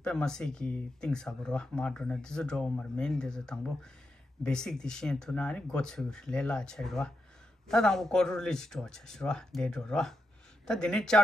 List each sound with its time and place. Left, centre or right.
0.0 s speech: centre